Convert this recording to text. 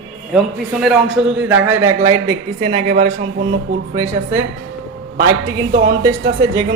এবং পিছনের অংশ যদি দেখায়, ব্যাকলাইট দেখতেছেন, একেবারে সম্পূর্ণ ফুল ফ্রেশ আছে। বাইকটি কিন্তু অন টেস্ট আছে, যে কোনো।